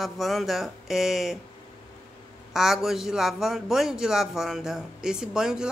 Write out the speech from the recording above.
Lavanda, águas de lavanda, banho de lavanda. Esse banho de